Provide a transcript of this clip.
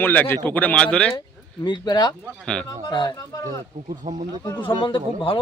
কেমন লাগছে পুকুরে মাছ ধরে? মীরপাড়া। হ্যাঁ। হ্যাঁ, পুকুর সম্বন্ধে খুব ভালো।